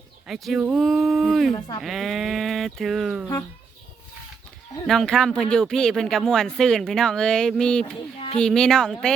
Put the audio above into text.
ไอคิวอุ้ยเออทู น้องคำเพิ่นอยู่พี่เพิ่นกะม่วนซื่นพี่น้องเอ้ยมีพี่มีน้องเต็